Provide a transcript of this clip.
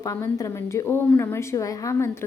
मंत्र म्हणजे ओम नम शिवाय हा मंत्र.